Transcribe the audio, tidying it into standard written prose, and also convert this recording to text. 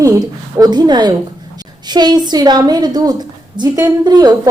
অধিনায়ক, সেই শ্রীরামের দূত জিতেন্দ্রীয়।